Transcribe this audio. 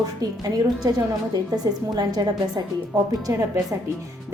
पौष्टिक आणि रोजच्या जेवणामध्ये तसेच मुलांच्या डब्यासाठी, ऑफिसच्या डब्यासाठी.